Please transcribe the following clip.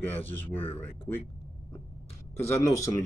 Guys, this word right quick, because I know some of